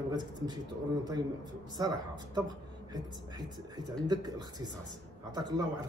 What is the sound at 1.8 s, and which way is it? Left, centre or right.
Speech, centre.